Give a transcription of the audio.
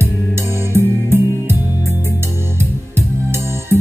(no speech)